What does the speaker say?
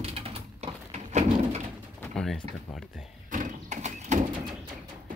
A esta parte.